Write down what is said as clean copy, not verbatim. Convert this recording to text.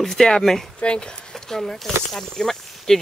Stab me. Drink. No, I'm not gonna stab you. Did